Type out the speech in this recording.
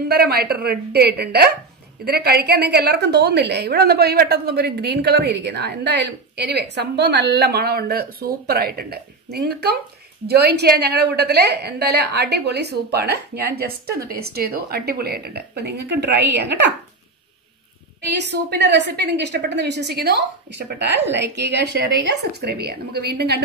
സുന്ദരമായിട്ട് ready ആയിട്ടുണ്ട്. ഇതിനെ കഴിക്കാൻ നിങ്ങൾക്ക് എല്ലാവർക്കും തോന്നുന്നില്ലേ? ഇവിടെ വന്നപ്പോൾ ഈ വട്ടത്ത് ഒരു ഗ്രീൻ കളർ ഇരിക്കുന്ന. എന്തായാലും എനിവേ സംഭവം നല്ല മണമുണ്ട്, സൂപ്പറായിട്ടുണ്ട്. നിങ്ങൾക്കും ജോയിൻ ചെയ്യാൻ ഞങ്ങളുടെ കൂട്ടത്തിൽ. എന്തായാലും അടിപൊളി സൂപ്പാണ്. ഞാൻ ജസ്റ്റ് ഒന്ന് ടേസ്റ്റ് ചെയ്തു, അടിപൊളിയായിട്ടുണ്ട്. അപ്പൊ നിങ്ങൾക്കും ട്രൈ ചെയ്യാം കേട്ടോ. ഈ സൂപ്പിന്റെ റെസിപ്പി നിങ്ങൾക്ക് ഇഷ്ടപ്പെട്ടെന്ന് വിശ്വസിക്കുന്നു. ഇഷ്ടപ്പെട്ടാൽ ലൈക്ക് ചെയ്യുക, ഷെയർ ചെയ്യുക, സബ്സ്ക്രൈബ് ചെയ്യുക. നമുക്ക് വീണ്ടും കണ്ടു.